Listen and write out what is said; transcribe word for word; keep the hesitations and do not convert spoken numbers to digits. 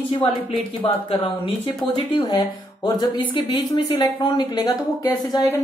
नीचे वाली प्लेट की बात कर रहा हूं, नीचे पॉजिटिव है और जब इसके बीच में से इलेक्ट्रॉन निकलेगा तो वो कैसे जाएगा?